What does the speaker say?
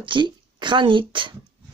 Petit granit.